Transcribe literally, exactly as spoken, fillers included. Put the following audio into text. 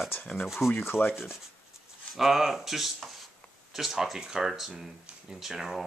And who you collected? Uh, just just hockey cards in in general.